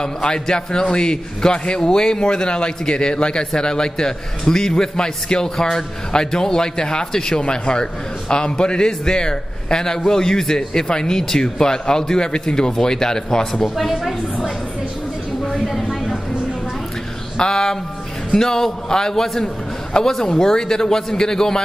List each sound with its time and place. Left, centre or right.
0.0 s a man's voice: left
13.4 s a woman's voice: centre
15.7 s a sound: centre
17.4 s a man's voice: left
19.4 s a sound: left
20.1 s a woman's voice: centre